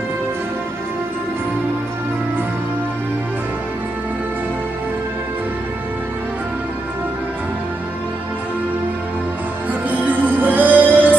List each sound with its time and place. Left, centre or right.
9.8 s music: right